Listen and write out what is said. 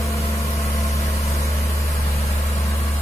(no speech)